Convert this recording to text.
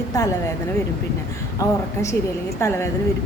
തലവേദന വരും. പിന്നെ ആ ഉറക്കം ശരിയല്ലെങ്കിൽ തലവേദന വരും.